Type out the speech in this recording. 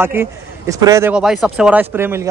बाकी स्प्रे देखो भाई, सबसे बड़ा स्प्रे मिल गया।